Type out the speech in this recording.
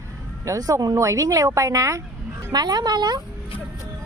เดี๋ยวส่งหน่วยวิ่งเร็วไปนะ มาแล้วมาแล้ว